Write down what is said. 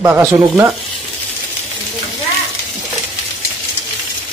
Baka sunog na.